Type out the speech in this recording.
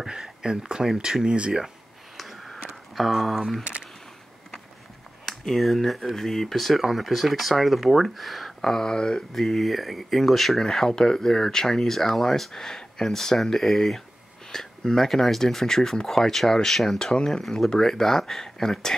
and claim Tunisia. In the Pacific, on the Pacific side of the board, the English are going to help out their Chinese allies and send a mechanized infantry from Kwaichow to Shantung and liberate that, and a